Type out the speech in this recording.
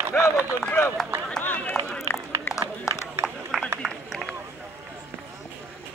Μπράβο, Αντώνη, μπράβο.